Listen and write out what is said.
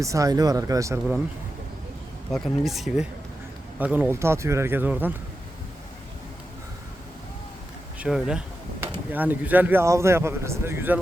Bir sahili var arkadaşlar buranın. Bakın mis gibi. Bakın olta atıyor herkes oradan. Şöyle. Yani güzel bir av da yapabilirsiniz. Güzel.